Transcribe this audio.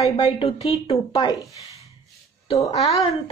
Pi by ટુથી two pi. તો આ.